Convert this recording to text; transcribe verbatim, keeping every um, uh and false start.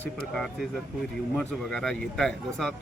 असे प्रकारचे जर कोई र्युमर्स वगैरे येत आहे, जसा.